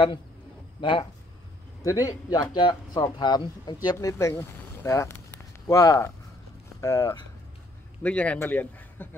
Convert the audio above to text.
นะฮะ ทีนี้อยากจะสอบถามอังเจี๊ยบนิดนึงนะฮะ ว่า นึกยังไงมาเรียน?